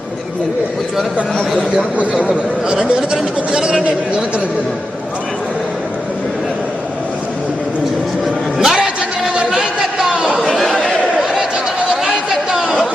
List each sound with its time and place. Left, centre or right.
2.2 s speech: right
8.5 s a sound: centre
11.8 s chatter: right